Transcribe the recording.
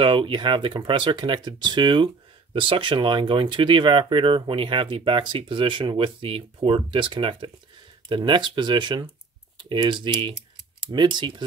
So you have the compressor connected to the suction line going to the evaporator when you have the back seat position with the port disconnected. The next position is the mid-seat position.